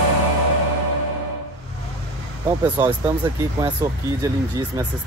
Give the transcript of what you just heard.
Então, pessoal, estamos aqui com essa orquídea lindíssima, essa